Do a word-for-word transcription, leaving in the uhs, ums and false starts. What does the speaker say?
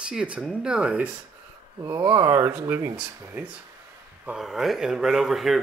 See, it's a nice, large living space. All right, and right over here.